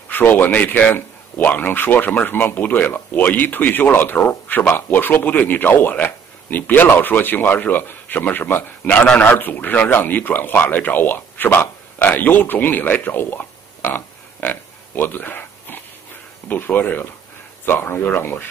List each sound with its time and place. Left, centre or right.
0.1 s a man's voice: left